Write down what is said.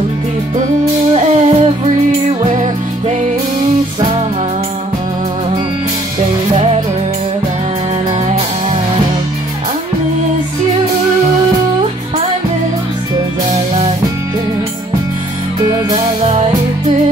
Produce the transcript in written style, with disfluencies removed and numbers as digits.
People everywhere think something better than I am. I miss you, I miss, 'cause I liked it, 'cause I liked it.